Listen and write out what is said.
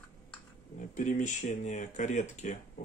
Перемещение каретки.